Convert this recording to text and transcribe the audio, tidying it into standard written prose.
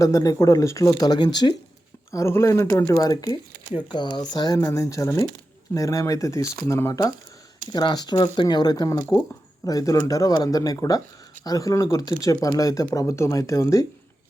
అందరినీ కూడా లిస్టులో తొలగించి అర్హులైనటువంటి వారికి ఈ యొక్క సాయాన్ని అందించాలని నిర్ణయం అయితే తీసుకుందనమాట. ఇక రాష్ట్ర వ్యాప్తంగా ఎవరైతే మనకు రైతులు ఉంటారో వారందరినీ కూడా అర్హులను గుర్తించే పనిలో అయితే ప్రభుత్వం అయితే ఉంది.